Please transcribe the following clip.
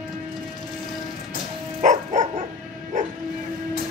(no speech)